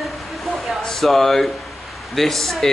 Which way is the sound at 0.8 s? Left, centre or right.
Centre.